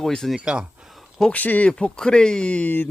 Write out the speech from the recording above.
있으니까 혹시 포크레인.